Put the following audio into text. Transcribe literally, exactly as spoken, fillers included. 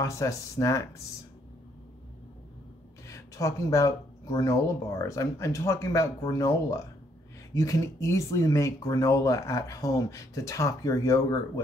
Processed snacks. I'm talking about granola bars. I'm, I'm talking about granola. You can easily make granola at home to top your yogurt with.